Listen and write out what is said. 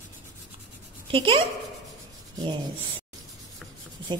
ठीक है, यस। इसे।